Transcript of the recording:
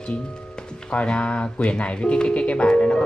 9. Coi ra quyền này với cái bài đó nó có.